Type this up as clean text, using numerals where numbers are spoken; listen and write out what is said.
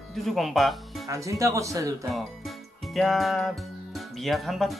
এইটোতো গম পা। ভাল চিন্তা কৰছা দেউতা। এতিয়া বিয়াখন পাত।